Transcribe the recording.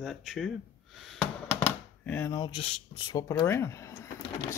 That tube, and I'll just swap it around.